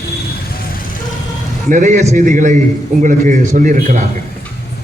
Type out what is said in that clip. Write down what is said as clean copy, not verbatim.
நிறைய செய்திகளை உங்களுக்கு சொல்லியிருக்கிறார்கள்.